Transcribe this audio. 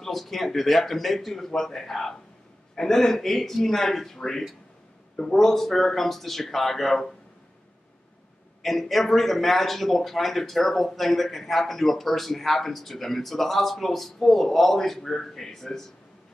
Hospitals can't do. They have to make do with what they have. And then in 1893, the World's Fair comes to Chicago, and every imaginable kind of terrible thing that can happen to a person happens to them. And so the hospital is full of all these weird cases.